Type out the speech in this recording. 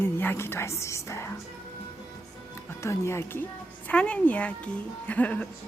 이야기도 할 수 있어요. 어떤 이야기? 사는 이야기.